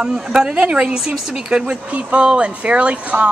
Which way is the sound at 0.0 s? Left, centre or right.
Centre.